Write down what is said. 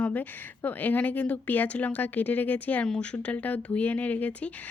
হবে। তো এখানে কিন্তু পেঁয়াজ লঙ্কা কেটে রেখেছি আর মুসুর ডালটাও ধুয়ে এনে রেখেছি।